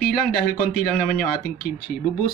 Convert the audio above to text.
Lang dahil konti lang naman yung ating kimchi. Bubuhos.